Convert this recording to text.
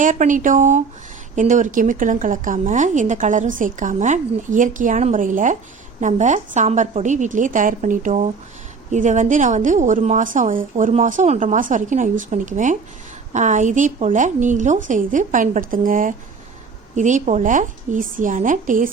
தயார் பண்ணிட்டோம். எந்த ஒரு கெமிக்கலும் கலக்காமல், எந்த கலரும் சேர்க்காம இயற்கையான முறையில் நம்ம சாம்பார் பொடி வீட்டிலேயே தயார் பண்ணிட்டோம். இதை வந்து நான் வந்து ஒரு மாதம் 1.5 மாதம் வரைக்கும் நான் யூஸ் பண்ணிக்குவேன். இதே போல் நீங்களும் செய்து பயன்படுத்துங்க. இதே போல் ஈஸியான டேஸ்ட்.